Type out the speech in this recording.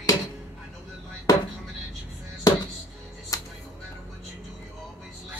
I know that life been coming at you fast paced. It seems like no matter what you do, you're always late.